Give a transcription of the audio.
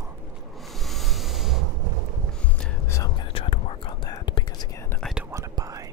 So I'm gonna try to work on that because again, I don't want to buy.